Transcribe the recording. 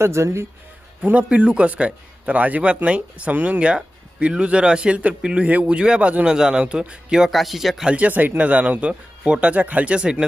जनली, पुन्हा पिल्लू कसं काय? तर अजिबात नाही, समजून घ्या. पिल्लू जर असेल तर पिल्लू हे उजव्या बाजूनं जाणवतं किंवा काशीच्या खालच्या साईडनं जाणवतं, पोटाच्या खालच्या साईडनं.